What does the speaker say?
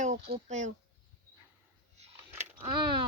Купив. А,